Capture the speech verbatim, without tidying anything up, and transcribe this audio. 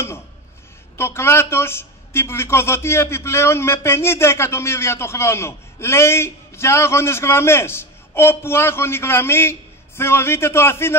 Το κράτος την πρικοδοτεί επιπλέον με πενήντα εκατομμύρια το χρόνο. Λέει για άγονες γραμμές, όπου άγονη γραμμή θεωρείται το Αθήνα.